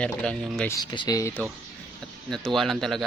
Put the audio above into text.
Lang yun guys kasi ito at natuwa lang talaga.